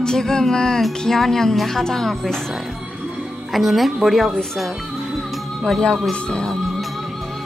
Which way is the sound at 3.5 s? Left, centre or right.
Centre.